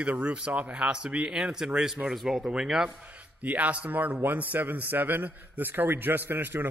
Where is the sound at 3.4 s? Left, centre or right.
Right.